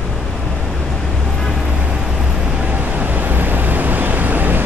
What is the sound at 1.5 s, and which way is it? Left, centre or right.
Vehicle, centre.